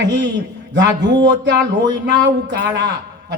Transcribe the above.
નહીં, જ્યાં જુઓ ત્યાં લોહીના ઉકાળા.